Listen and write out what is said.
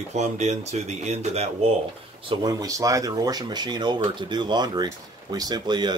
Plumbed into the end of that wall. So when we slide the washing machine over to do laundry, we simply